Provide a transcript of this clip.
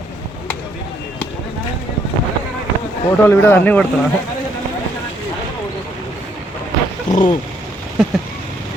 ఫోటోలు వీడియోలు అన్నీ కొడుతున్నా.